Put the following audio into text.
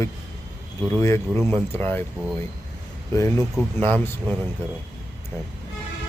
ગુરુએ ગુરુ મંત્ર આપ્યો હોય તો એનું ખૂબ નામ સ્મરણ કરો એમ.